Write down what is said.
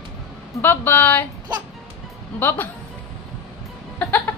Bye bye. Bye bye.